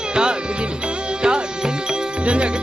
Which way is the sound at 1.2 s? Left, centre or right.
Right.